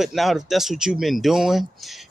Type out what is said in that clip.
Putting out, if that's what you've been doing.